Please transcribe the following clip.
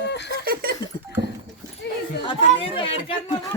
आता नाही ऍड कर.